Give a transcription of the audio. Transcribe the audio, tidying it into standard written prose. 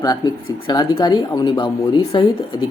પ્રાથમિક શિક્ષણાધિકારી અવનીબા મોરી સહિત.